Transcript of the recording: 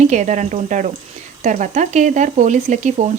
కేదార్ అంటూ ఉంటాడు. తర్వాత కేదార్ పోలీసులకి ఫోన్